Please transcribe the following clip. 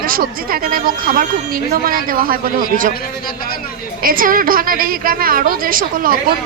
সবজি থাকে না এবং খাবার খুব নিম্নমানের দেওয়া হয় বলে অভিযোগ। এছাড়াও ঢানাডিহি গ্রামে আরও যে সকল অজ্ঞাত।